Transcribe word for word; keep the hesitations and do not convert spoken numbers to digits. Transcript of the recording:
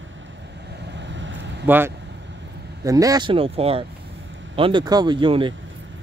But the national park undercover unit.